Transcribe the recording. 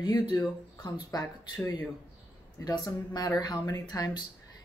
You do comes back to you. It doesn't matter how many times.